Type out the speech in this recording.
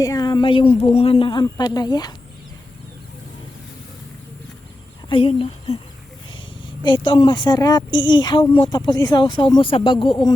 Ama yung bunga ng ampalaya. Ayun oh. Ito ang masarap. Iihaw mo tapos isawsaw mo sa bagoong.